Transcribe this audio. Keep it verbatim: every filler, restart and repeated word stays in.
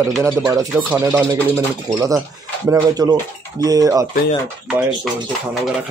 देना दोबारा सिर्फ खाना डालने के लिए मैंने इनको खोला था। मैंने कहा चलो ये आते हैं बाहर तो उनको खाना वगैरह।